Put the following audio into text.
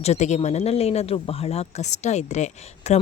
ಜೊತೆಗೆ ಮನನಲ್ಲೇನಾದರೂ ಬಹಳ ಕಷ್ಟ ಇದ್ದರೆ.